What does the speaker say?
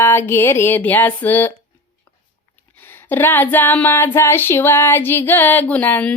घे रे ध्यास. राजा माझा शिवाजी ग गुणां.